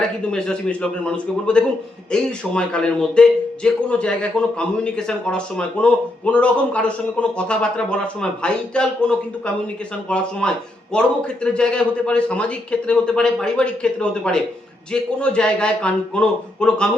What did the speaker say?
কিন্তু মেষ রাশি মেষ লগ্নের মানুষকে বলবো, দেখুন এই সময়কালের মধ্যে যে কোনো জায়গায় কোনো কমিউনিকেশন করার সময়, কোনো রকম কারোর সঙ্গে কোনো কথাবার্তা বলার সময়, ভাইটাল কোনো কিন্তু কমিউনিকেশন করার সময়, কর্মক্ষেত্রের জায়গায় হতে পারে, সামাজিক ক্ষেত্রে হতে পারে, পারিবারিক ক্ষেত্রে হতে পারে, যে কোনো জায়গায় কোনো কোনো।